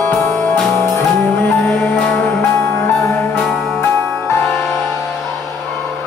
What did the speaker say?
비밀.